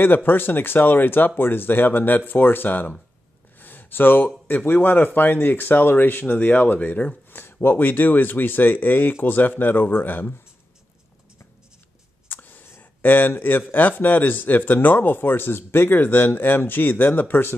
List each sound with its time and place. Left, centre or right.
0.0 s speech: left
3.5 s a sound: left
4.5 s speech: left
7.2 s speech: left
12.3 s a sound: left
13.0 s speech: left